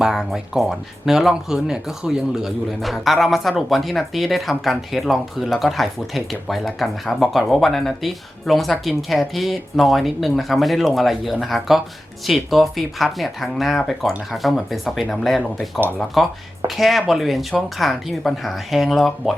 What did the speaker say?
างๆไว้ก่อน เนื้อรองพื้นเนี่ยก็คือยังเหลืออยู่เลยนะคะอ่ะเรามาสรุปวันที่นัตตี้ได้ทำการ test รองพื้นแล้วก็ถ่าย footage เก็บไว้แล้วกันนะคะ บอกก่อนว่าวันนั้นนัตตี้ลงสกินแคร์ที่น้อยนิดนึงนะคะ ไม่ได้ลงอะไรเยอะนะคะ ก็ฉีดตัวฟรีพัทเนี่ยทั้งหน้าไปก่อนนะคะ ก็เหมือนเป็นสเปรย์น้ำแร่ลงไปก่อน แล้วก็แค่บริเวณช่วงคางที่มีปัญหาแห้งลอกบ่อย